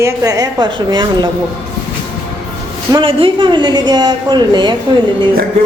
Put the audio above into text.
এক ওয়াশরুমে এখন লাগবো মনে হয়, দুই ফ্যামিলি লেগে করে নেই, এক ফ্যামিলি লেগে।